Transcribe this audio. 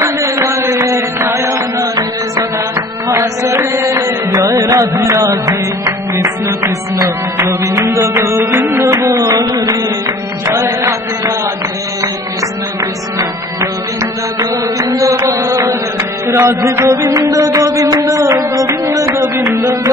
Radhe Radhe Krishna Krishna Govinda Govinda বল রে। জয় রাধে রাধে কৃষ্ণ কৃষ্ণ গোবিন্দ গোবিন্দ বল রে। রাধে গোবিন্দ গোবিন্দ গোবিন্দ গোবিন্দ।